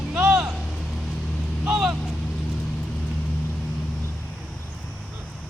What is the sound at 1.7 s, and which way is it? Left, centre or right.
Vehicle, centre.